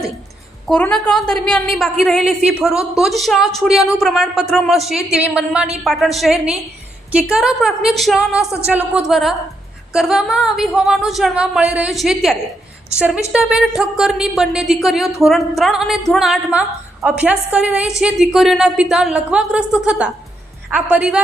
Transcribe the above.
Corona કાળ દરમિયાનની બાકી રહેલી ફી ભરો તો જ શાળા છોડ્યાનું પ્રમાણપત્ર મળશે તેવી મનમાની પાટણ શહેરની કેકારા પ્રાથમિક શાળાના સંચાલકો દ્વારા કરવામાં આવી હોવાનું જાણવા મળી રહ્યું છે. ત્યારે શર્મિષ્ઠાબેન ઠક્કરની બંને દીકરીઓ ધોરણ 3 અને ધોરણ 8માં અભ્યાસ કરી રહી છે. દીકરીઓના પિતા લકવાગ્રસ્ત થતા આ પરિવાર.